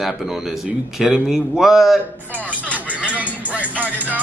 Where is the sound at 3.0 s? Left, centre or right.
Centre.